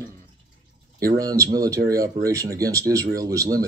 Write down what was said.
Iran's military operation against Israel was limited.